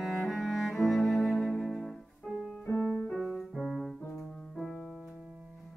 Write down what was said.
(no speech)